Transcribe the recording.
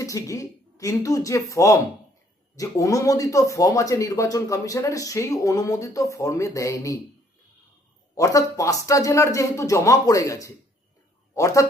ঠিকই, কিন্তু যে ফর্ম, যে অনুমোদিত ফর্ম আছে নির্বাচন কমিশনের, সেই অনুমোদিত ফর্মে দেয়নি। অর্থাৎ 5টা জেলার যেহেতু জমা পড়ে গেছে, অর্থাৎ।